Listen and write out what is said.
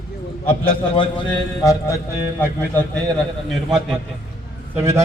आपल्या सर्वांचे भारताचे भाग्यविधाते, राष्ट्र निर्माते, संविधान.